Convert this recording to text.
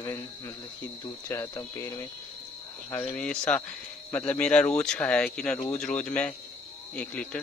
मतलब कि दूध चढ़ाता हूँ पेड़ में हमेशा। मतलब मेरा रोज़ का है कि ना रोज़ रोज़ मैं 1 लीटर।